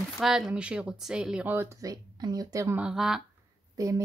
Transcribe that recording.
נפרד למי שרוצה לראות, ואני יותר מראה באמת.